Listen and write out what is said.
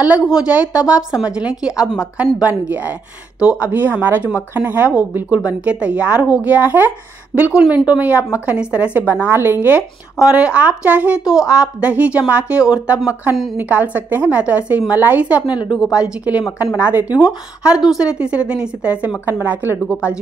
अलग हो जाए तब आप समझ लें कि अब मक्खन बन गया है। तो अभी हमारा जो मक्खन है वो बिल्कुल बनके तैयार हो गया है। बिल्कुल मिनटों में ही आप मक्खन इस तरह से बना लेंगे। और आप चाहें तो आप दही जमा के और तब मक्खन निकाल सकते हैं। मैं तो ऐसे ही मलाई से अपने लड्डू गोपाल जी के लिए मक्खन बना देती हूँ। हर दूसरे तीसरे दिन इसी तरह से मक्खन बना के लड्डू गोपाल जी।